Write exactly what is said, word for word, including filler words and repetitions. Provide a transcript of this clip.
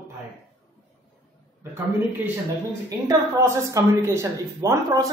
Time. The communication, that means inter-process communication. If one process